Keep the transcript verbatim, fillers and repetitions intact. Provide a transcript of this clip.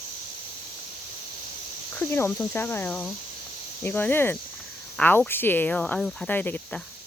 크기는 엄청 작아요. 이거는 아옥시예요. 아유, 받아야 되겠다.